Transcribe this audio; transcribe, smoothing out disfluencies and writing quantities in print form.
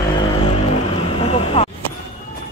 배고파.